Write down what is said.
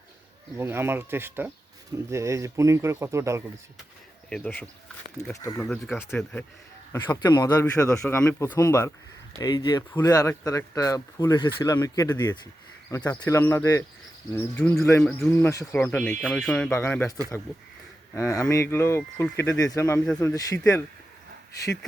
এবং আমার চেষ্টা যে এই যে পুনিং করে কত ডাল করেছি। এই দর্শক, গাছটা আপনাদের যে কাছ থেকে দেয়। সবচেয়ে মজার বিষয় দর্শক, আমি প্রথমবার এই যে ফুলে আরেকটার একটা ফুল এসেছিলো, আমি কেটে দিয়েছি। আমি চাচ্ছিলাম না যে June July June মাসে ফলনটা নেই, কারণ ওই সময় আমি বাগানে ব্যস্ত থাকবো। আমি এগুলো ফুল কেটে দিয়েছিলাম। আমি চাচ্ছিলাম যে শীত।